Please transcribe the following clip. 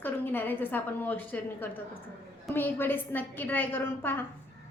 करून घेणार आहे, जसं आपण मॉइश्चरने करतो तसं. तुम्ही एक वेळेस नक्की ट्राय करून पहा.